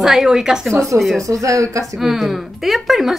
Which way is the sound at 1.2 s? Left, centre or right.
Right.